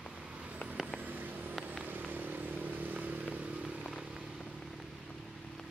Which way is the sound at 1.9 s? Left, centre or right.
Right.